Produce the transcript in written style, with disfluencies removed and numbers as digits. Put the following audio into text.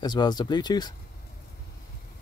as well as the Bluetooth.